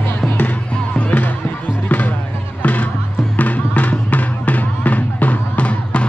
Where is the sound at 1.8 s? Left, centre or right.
Left.